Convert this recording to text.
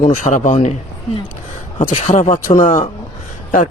কোনো সাড়া পাওনি? না। আচ্ছা, সাড়া পাচ্ছ না। তার।